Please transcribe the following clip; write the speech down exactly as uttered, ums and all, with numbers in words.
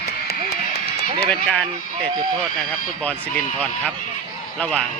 นี่เป็นการเตะจุดโทษนะครับ ฟุตบอลสิรินธรครับ ระหว่าง